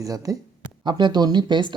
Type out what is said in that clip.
जाते. आपल्या दोन्ही पेस्ट.